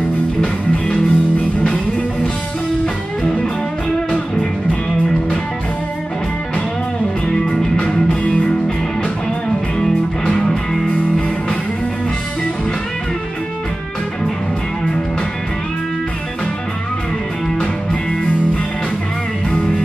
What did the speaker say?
(no speech)